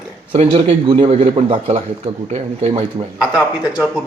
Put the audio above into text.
Sir, यांच्यावर काही गुन्हे वगैरे पण दाखल आहेत का कुठे आणि काही माहिती मिळाली? आता आपली त्यांच्यावर.